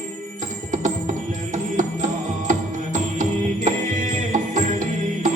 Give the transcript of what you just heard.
ಲಲಿತಾತ್ಮ ನೀನೇ ಸರಿ.